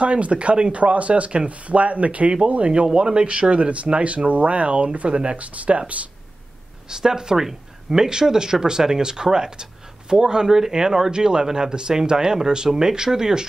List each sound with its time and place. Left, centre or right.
0.0 s speech: right
0.7 s speech: right
2.7 s speech: right
5.4 s speech: right
6.9 s speech: right